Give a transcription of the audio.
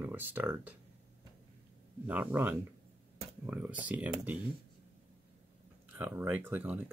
Go to start, not run. I want to go to CMD. Right click on it,